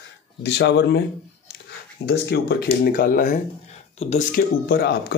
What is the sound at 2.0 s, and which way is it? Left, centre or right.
Speech, left.